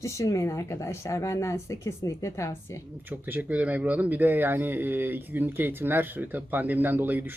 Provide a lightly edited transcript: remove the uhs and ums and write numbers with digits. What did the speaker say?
Düşünmeyin arkadaşlar. Benden size kesinlikle tavsiye. Çok teşekkür ederim Ebru Hanım. Bir de yani 2 günlük eğitimler tabii pandemiden dolayı düştü.